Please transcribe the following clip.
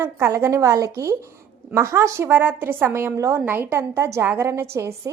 కలగని వాళ్ళకి మహాశివరాత్రి సమయంలో నైట్ అంతా జాగరణ చేసి.